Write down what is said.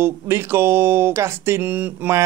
Diego Castin